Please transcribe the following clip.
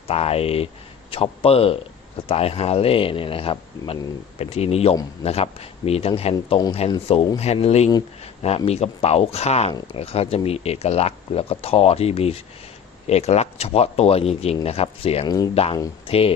ไตล์ chopper สไตล์ฮาร์เลย์เนี่ยนะครับ มันเป็นที่นิยมนะครับ มีทั้งแฮนด์ตรงแฮนด์สูงแฮนด์ลิงนะมีกระเป๋าข้างแล้วก็จะมีเอกลักษณ์ แล้วก็ท่อที่มี เอกลักษณ์เฉพาะตัวจริงๆนะครับ เสียงดังเท่